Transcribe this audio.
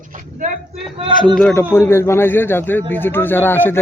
সুন্দর একটা পরিবেশ বানাইছে যাতে ভিজিটর যারা আসে।